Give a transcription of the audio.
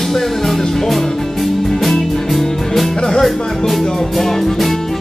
Standing on this corner, and I heard my bulldog bark.